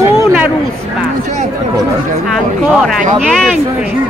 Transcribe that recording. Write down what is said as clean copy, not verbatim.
Una ruspa. Ancora niente.